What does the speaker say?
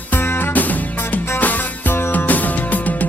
(no speech)